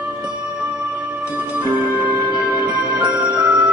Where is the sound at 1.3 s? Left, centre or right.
Centre.